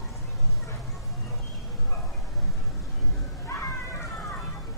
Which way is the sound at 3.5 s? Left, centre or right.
Left.